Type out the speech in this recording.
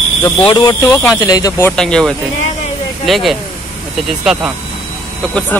जो board ward थे वो कहाँ चले गए, जो बोर्ड टंगे हुए थे ले गए? अच्छा, जिसका था। तो कुछ।